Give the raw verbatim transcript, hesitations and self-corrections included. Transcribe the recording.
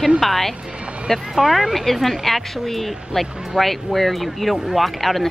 Can buy. The farm isn't actually like right where you, you don't walk out in the